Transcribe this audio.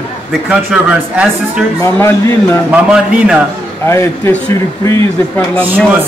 The country of our ancestors. Maman Lina Mama Lina a été surprise par la mort. She Was